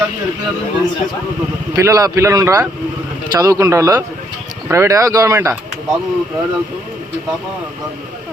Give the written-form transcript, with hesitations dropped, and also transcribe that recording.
పిల్లలు ఉండరా? చదువుకుంటారు వాళ్ళు? ప్రైవేటా గవర్నమెంటా? బాబు ప్రైవేట్ చదువుతూ, పాప గవర్నమెంట్.